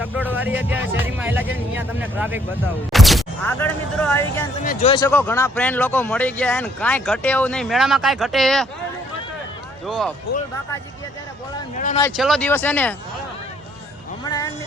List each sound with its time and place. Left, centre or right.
0.0 s speech: centre
4.6 s speech: left
4.9 s speech: centre
9.8 s speech: centre
12.1 s speech: centre
14.3 s speech: centre